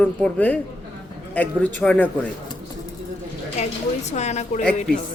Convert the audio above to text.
পড়বে 1 ভরি 6 আনা করে। 1 ভরি 6 আনা করে। এক পিস।